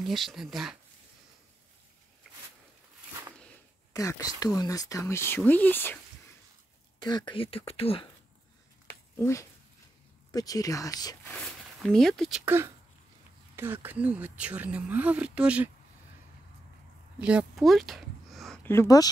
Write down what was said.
Конечно, да. Так, что у нас там еще есть? Так, это кто? Ой, потерялась. Меточка. Так, ну вот черный мавр тоже. Леопольд. Любаш.